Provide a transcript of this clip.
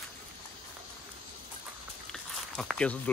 밖에서.